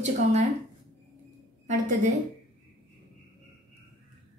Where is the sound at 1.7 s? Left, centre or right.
Right.